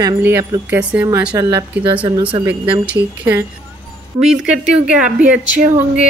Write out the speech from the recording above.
Family, आप लोग कैसे हैं? माशाअल्लाह आपकी दुआ से हम लोग सब एकदम ठीक हैं। उम्मीद करती हूँ कि आप भी अच्छे होंगे।